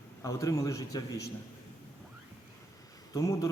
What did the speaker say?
А отримали життя вічне. Тому,